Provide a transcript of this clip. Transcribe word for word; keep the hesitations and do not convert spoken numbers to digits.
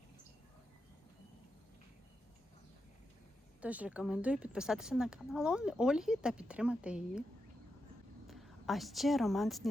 Тож рекомендую підписатися на канал Ольги та підтримати її. А ще романсні.